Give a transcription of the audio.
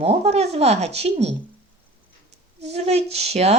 Розвага чи ні? Звичайно.